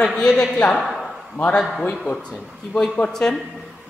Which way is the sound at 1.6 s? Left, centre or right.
Centre.